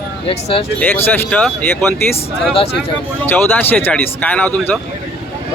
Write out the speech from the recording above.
61. 61 29. 1446. 1440. काय नाव तुमचं?